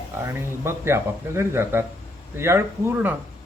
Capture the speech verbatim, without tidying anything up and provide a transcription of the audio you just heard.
आणि मग ते आपापल्या घरी जातात. तर यावेळी पूर्ण.